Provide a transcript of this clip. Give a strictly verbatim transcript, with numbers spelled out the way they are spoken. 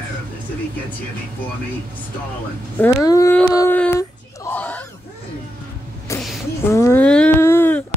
If he gets here before me, stall him. Mm. Mm.